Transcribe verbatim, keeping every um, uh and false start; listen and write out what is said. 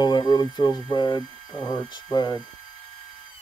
Oh, that really feels bad. That hurts bad.